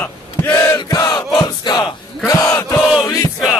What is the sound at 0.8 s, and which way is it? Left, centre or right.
Battle cry, left.